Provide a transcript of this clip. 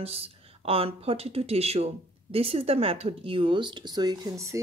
On potato tissue. This is the method used, so you can see.